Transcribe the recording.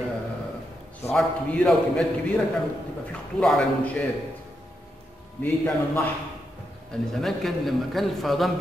سرعات كبيرة وكميات كبيرة تبقى في خطورة على المنشآت. ليه تعمل نحر؟ لأن زمان كان لما كان الفيضان.